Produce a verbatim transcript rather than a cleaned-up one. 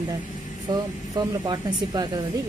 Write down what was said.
அந்த ஃபேர்ம் ஃபேர்மில் பார்ட்னர்ஷிப்பாக இருக்கிறது வந்து.